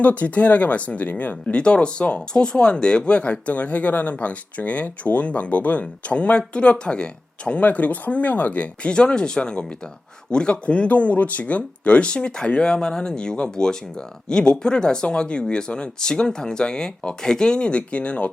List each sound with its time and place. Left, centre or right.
0.0 s speech: left
7.6 s speech: left
8.9 s speech: centre